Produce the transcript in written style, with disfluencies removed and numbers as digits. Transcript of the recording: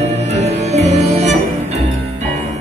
(no speech)